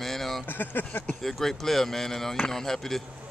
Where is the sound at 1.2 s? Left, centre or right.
Centre.